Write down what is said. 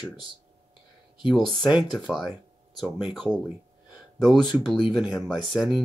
He will sanctify, so make holy, those who believe in him by sending